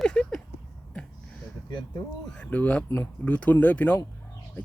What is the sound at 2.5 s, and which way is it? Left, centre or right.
Speech, left.